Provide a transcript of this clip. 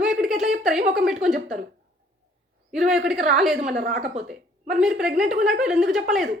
21కి ఎట్లా చెప్తారు? ఏ ముఖం పెట్టుకొని చెప్తారు? 21కి రాలేదు, మళ్ళీ రాకపోతే మరి మీరు ప్రెగ్నెంట్గా ఉన్నట్టు ఎందుకు చెప్పలేదు?